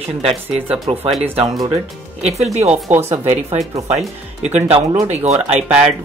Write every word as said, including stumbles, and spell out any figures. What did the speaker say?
That says the profile is downloaded. It will be of course a verified profile. You can download your iPad.